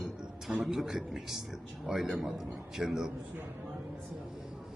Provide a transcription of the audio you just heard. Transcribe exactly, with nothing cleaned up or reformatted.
Tanıklık etmek istedim ailem adına, kendi adıma.